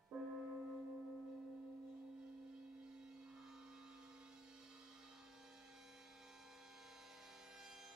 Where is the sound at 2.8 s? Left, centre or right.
Centre.